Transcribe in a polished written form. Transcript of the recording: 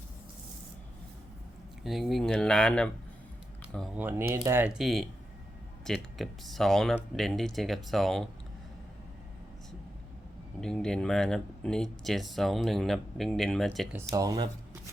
เลขวิ่งเงินล้านนะครับ ก็งวดนี้ได้ที่ 7 กับ 2 นะครับ เด่นที่ 7 กับ 2 ดึงเด่นมานะครับนี้ 7 2 1 นะครับ ดึงเด่นมา 7 กับ 2 นะครับ